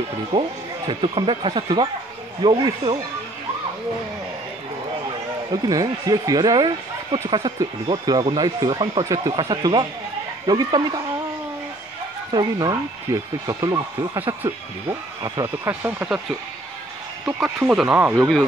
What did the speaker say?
그리고 제트 컴백 가샤트가 여기 있어요. 여기는 DX 열혈 스포츠 가샤트, 그리고 드래곤 나이트 헌터 제트 가샤트가 여기 있답니다. 자, 여기는 DX 격돌 로봇 가샤트, 그리고 아스라트 카시탄 가샤트. 똑같은 거잖아. 왜 여기.